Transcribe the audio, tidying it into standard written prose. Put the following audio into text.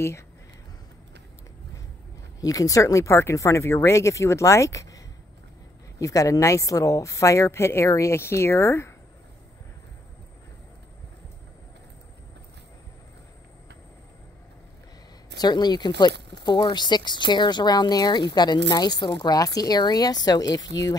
You can certainly park in front of your rig if you would like. You've got a nice little fire pit area here. Certainly you can put 4, 6 chairs around there. You've got a nice little grassy area. So if you